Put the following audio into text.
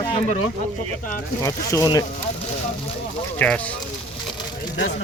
850.